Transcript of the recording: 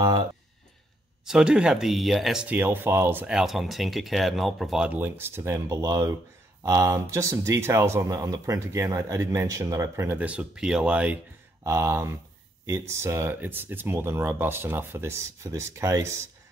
So I do have the STL files out on Tinkercad, and I'll provide links to them below. Just some details on the print again. I did mention that I printed this with PLA. It's more than robust enough for this case.